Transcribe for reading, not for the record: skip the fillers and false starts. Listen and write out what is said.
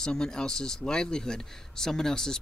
Someone else's livelihood, someone else's